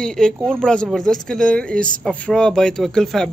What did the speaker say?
एक और बड़ा ज़बरदस्त कलर इस अफरा बाय तवक्कल फैब्रिक।